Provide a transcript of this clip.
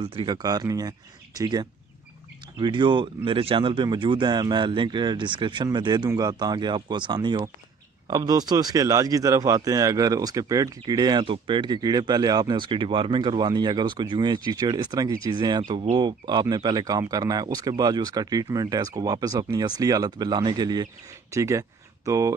तरीक़ाकार नहीं है, ठीक है। वीडियो मेरे चैनल पे मौजूद है, मैं लिंक डिस्क्रिप्शन में दे दूंगा ताकि आपको आसानी हो। अब दोस्तों इसके इलाज की तरफ आते हैं। अगर उसके पेट के कीड़े हैं तो पेट के कीड़े पहले आपने उसकी डिवार्मिंग करवानी है। अगर उसको जुएँ, चीचड़ इस तरह की चीज़ें हैं तो वो आपने पहले काम करना है। उसके बाद जो उसका ट्रीटमेंट है इसको वापस अपनी असली हालत पर लाने के लिए, ठीक है। तो।